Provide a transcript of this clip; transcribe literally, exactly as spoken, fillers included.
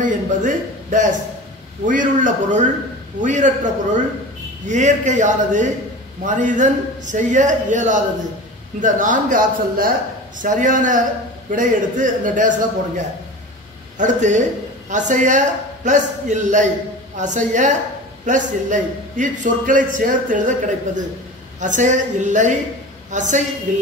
என்பது டேஸ். உயிருள்ள பொருள், உயிரற்ற பொருள், இயற்கையானது, மனிதன் செய்ய இயலாதது. இந்த நான்கு ஆப்ஷனில் சரியான விடை எடுத்து இந்த டேஸில் போடுங்க. அடுத்து அசைய ப்ளஸ் இல்லை, அசைய ப்ளஸ் இல்லை இச்சொற்களை சேர்த்து எழுத கிடைப்பது அசைய இல்லை, அசை இல்லை.